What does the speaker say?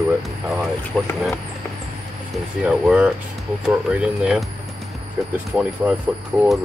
It and how high it's pushing it. Just gonna see how it works. We'll throw it right in there. It's got this 25-foot cord.